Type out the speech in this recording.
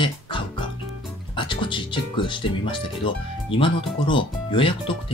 買うか。あちこちチェックしてみましたけど、今のところ予約特典。